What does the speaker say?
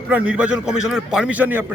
আপনার নির্বাচন কমিশনের পারমিশন নিয়ে আপনার।